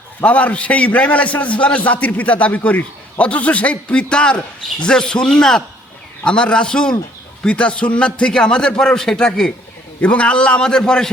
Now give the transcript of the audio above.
বাবার সেই ইব্রাহিম আলাইহিস সালামের জাতির পিতা দাবি করিস, অথচ সেই পিতার যে সুন্নাত, আমার রাসূল পিতার সুন্নাত থেকে আমাদের পরেও সেটাকে, এবং আল্লাহ আমাদের পরে।